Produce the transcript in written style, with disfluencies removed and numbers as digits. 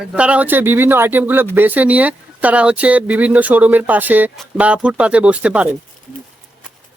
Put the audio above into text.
তারা হচ্ছে বিভিন্ন আইটেমগুলো বেছে নিয়ে তারা হচ্ছে বিভিন্ন শোরুমের পাশে বা ফুটপাতে বসতে পারেন।